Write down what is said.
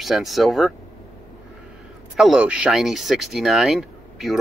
Silver. Hello, Shiny 69. Beautiful.